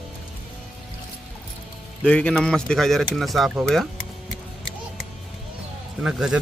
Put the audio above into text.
देखिए कितना मस्त दिखाई दे रहा है, कितना साफ हो गया, कितना गजब।